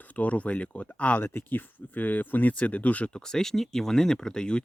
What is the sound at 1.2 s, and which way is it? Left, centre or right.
Speech, left.